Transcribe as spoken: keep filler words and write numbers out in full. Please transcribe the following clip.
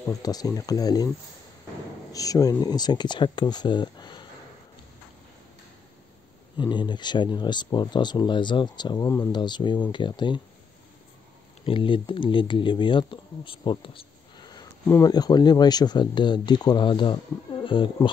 سبورتاس يعني قلالين. شو يعني الإنسان كيتحكم في، يعني هناك شاعلين غير سبورتاس واللايزر حتى هو منظر زويون كيعطي ال LED ال LED اللي بيض سبورتاس. المهم الاخوان اللي بغى يشوف هاد الديكور هذا.